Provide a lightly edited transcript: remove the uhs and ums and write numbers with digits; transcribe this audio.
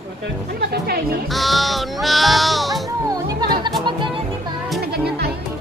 Ano ba ito, Chinese? Oh, no! Ano? Di ba kayo nakapag-ganyan, di ba? Ay, naganyan tayo eh.